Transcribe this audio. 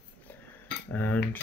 And